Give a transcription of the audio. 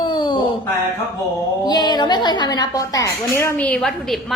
โป๊ะแตกครับผม เย่เราไม่เคยทำเลยนะโป๊ะแตก วันนี้เรามีวัตถุดิบ